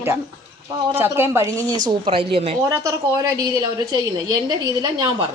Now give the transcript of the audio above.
അപ്പോൾ ചക്കയും പഴങ്കഞ്ഞി സൂപ്പർ അല്ലേ അമ്മേ? ഓരോരുത്തർക്കും ഓരോ രീതിയിലാണ് അവർ ചെയ്യുന്നത്. എൻ്റെ രീതിയിലാണ് ഞാൻ പറഞ്ഞത്.